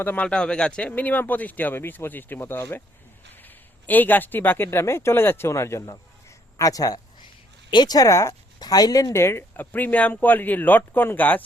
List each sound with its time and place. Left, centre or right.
0.0 s speech: left
0.3 s speech: centre; by 7.0 s left
7.7 s speech: left
7.9 s speech: left
8.5 s speech: left
9.1 s speech: left